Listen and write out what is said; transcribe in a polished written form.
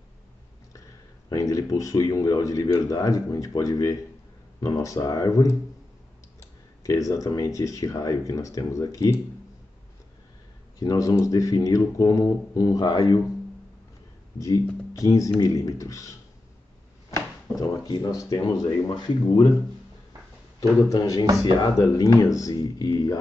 Ainda ele possui um grau de liberdade, como a gente pode ver na nossa árvore, que é exatamente este raio que nós temos aqui, que nós vamos defini-lo como um raio de 15 milímetros. Então aqui nós temos aí uma figura toda tangenciada, linhas e